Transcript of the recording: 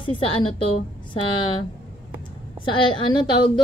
Kasi sa ano to, sa ano tawag doon?